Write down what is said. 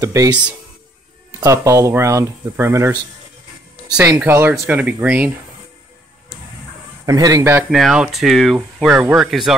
The base up all around the perimeters. Same color, it's going to be green. I'm heading back now to where work is